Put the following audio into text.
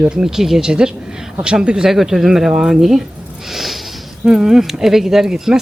Diyorum iki gecedir. Akşam bir güzel götürdüm Revani'yi. Eve gider gitmez.